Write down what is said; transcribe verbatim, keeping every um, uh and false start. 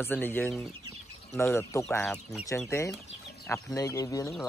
បើសិនជាយើងនៅតែទុកអាអញ្ចឹងទេ អាភ្នែកអីវាហ្នឹង។